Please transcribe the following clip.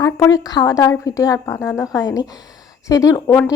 তারপরে খাওয়া দাওয়ার ভিডিও আর বানানো হয়নি। সেদিন অনেক।